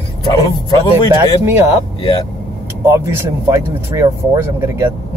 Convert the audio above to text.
Probably they backed me up. Yeah. Obviously, if I do 3 or 4s, I'm gonna get.